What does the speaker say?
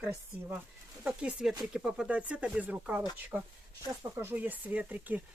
Красиво. Вот такие светрики попадаются. Это безрукавочка. Сейчас покажу, есть светрики.